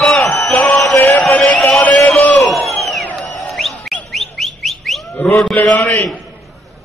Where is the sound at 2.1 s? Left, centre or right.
Left.